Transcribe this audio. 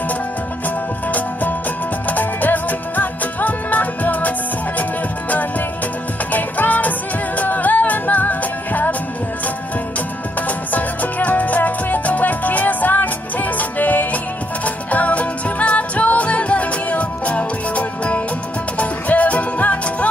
The devil knocked upon my door, said he knew my name, gave promises of love and money, happiness and fame. Sealed the contract with a wet kiss I can taste today. Down into my toes, they led me on my wayward way. Devil knocked upon